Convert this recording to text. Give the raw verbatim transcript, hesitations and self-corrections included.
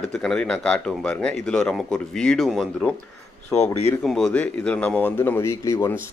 அடுத்த கிணறு நான் காட்டுவேன் பாருங்கள். இதில் நமக்கு ஒரு வீடும் வந்துடும். ஸோ அப்படி இருக்கும்போது இதில் நம்ம வந்து நம்ம வீக்லி ஒன்ஸ்.